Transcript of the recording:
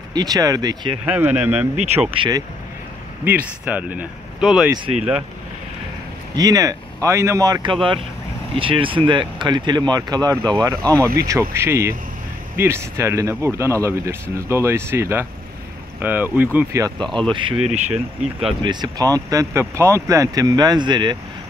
İçerideki hemen hemen birçok şey 1 sterline. Dolayısıyla yine aynı markalar, içerisinde kaliteli markalar da var ama birçok şeyi 1 sterline buradan alabilirsiniz. Dolayısıyla uygun fiyatlı alışverişin ilk adresi Poundland ve Poundland'in benzeri.